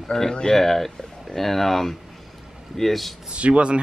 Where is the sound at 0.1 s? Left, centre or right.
Centre.